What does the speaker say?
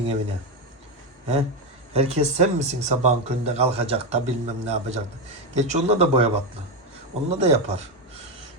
Evine? He? Herkes sen misin sabahın köründe kalkacak da bilmem ne yapacak da. Geç onunla da boya batlı. Onunla da yapar.